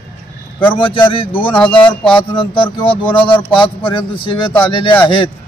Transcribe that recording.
कर्मचारी 2005 नंतर किंवा 2005 पर्यंत सेवेत आलेले आहेत.